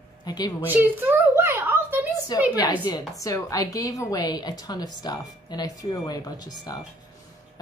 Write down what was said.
I gave away. She threw away all the newspapers. So, yeah, I did. So I gave away a ton of stuff, and I threw away a bunch of stuff.